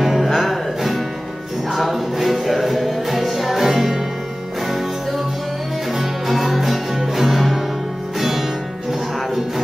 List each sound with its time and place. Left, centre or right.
0.0 s music: centre
6.2 s music: centre